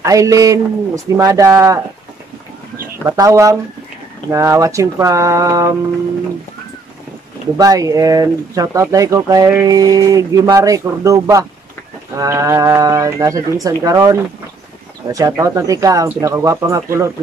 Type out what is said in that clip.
Eileen Estimada Batawang na watching from Dubai, and shout out na ko kay Gimare Cordoba, nasa Jinsan karon. Shout out na tika ang pinakagwapa nga kulot.